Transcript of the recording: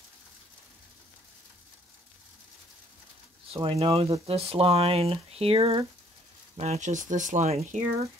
So I know that this line here matches this line here.